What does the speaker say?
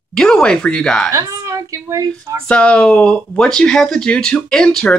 giveaway for you guys. Giveaway. So what you have to do to enter